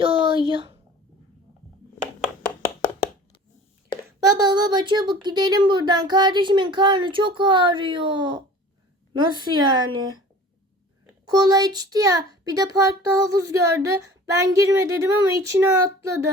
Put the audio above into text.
Doğru. Baba baba çabuk gidelim buradan. Kardeşimin karnı çok ağrıyor. Nasıl yani? Kola içti ya, bir de parkta havuz gördü. Ben girme dedim ama içine atladı.